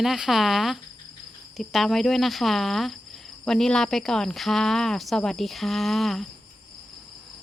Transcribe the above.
นะคะ ติดตามไว้ด้วยนะคะ วันนี้ลาไปก่อนค่ะ สวัสดีค่ะ